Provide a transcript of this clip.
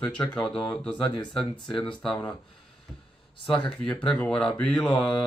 Je čekao do zadnje sedmice, jednostavno svakakvih je pregovora bilo.